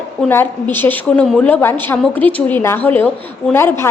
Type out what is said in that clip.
উনার বিশেষ কোনো মূল্যবান সামগ্রী চুরি না হলেও উনার ভাই।